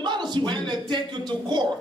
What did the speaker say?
Demande sur vous. When they take you to court,